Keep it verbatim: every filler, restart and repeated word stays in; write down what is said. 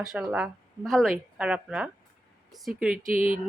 মাশাআল্লাহ ভালোই, খারাপ না। সিকিউরিটি।